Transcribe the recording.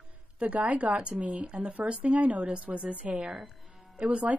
The guy got to me, and the first thing I noticed was his hair. It was like